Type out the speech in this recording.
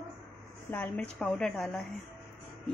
लाल मिर्च पाउडर डाला है।